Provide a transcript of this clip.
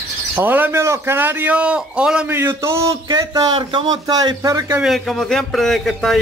Hola amigos los canarios, hola mi YouTube, ¿qué tal? ¿Cómo estáis? Espero que bien, como siempre, de que estáis.